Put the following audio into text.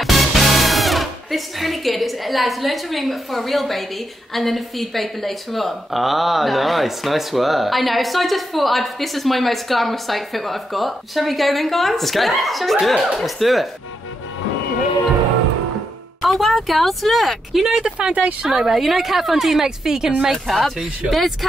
This is really good. It allows loads of room for a real baby and then a feed baby later on. Ah, no. Nice, nice work. I know, so I just thought this is my most glamorous outfit what I've got. Shall we go then, guys? Let's go. Yeah, shall we Let's do it. Let's do it. Oh wow, girls, look. You know the foundation I wear? You know Kat Von D makes vegan makeup? There's Kat